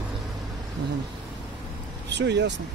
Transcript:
Угу. Все ясно.